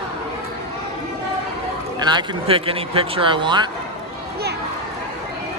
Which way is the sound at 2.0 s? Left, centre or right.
Centre.